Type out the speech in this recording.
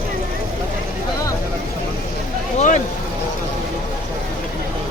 Bon.